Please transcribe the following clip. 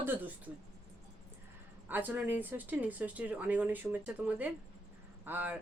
দুষ্টু। আজ হলো নীলষষ্ঠী, নীলষষ্ঠীর অনেক অনেক শুভেচ্ছা তোমাদের। আর